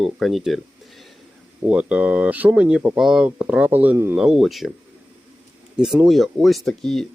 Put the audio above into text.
Канітель. От, що мені потрапило на очі? Існує ось такий.